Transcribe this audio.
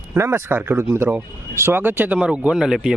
નમસ્કાર ખેડૂત મિત્રો, સ્વાગત છે તમારું ગોંડલ એપીએમ.